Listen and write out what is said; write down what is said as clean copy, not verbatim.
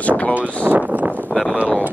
Close that little